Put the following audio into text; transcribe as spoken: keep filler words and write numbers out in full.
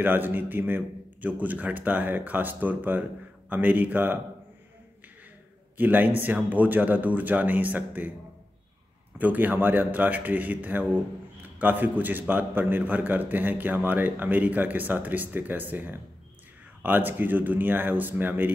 राजनीति में जो कुछ घटता है, ख़ास तौर पर अमेरिका की लाइन से हम बहुत ज़्यादा दूर जा नहीं सकते, क्योंकि हमारे अंतर्राष्ट्रीय हित हैं वो काफ़ी कुछ इस बात पर निर्भर करते हैं कि हमारे अमेरिका के साथ रिश्ते कैसे हैं। आज की जो दुनिया है उसमें अमेरिका।